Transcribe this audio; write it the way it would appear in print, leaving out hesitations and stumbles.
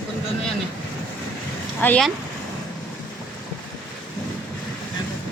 Kundo na yan eh. Ayan.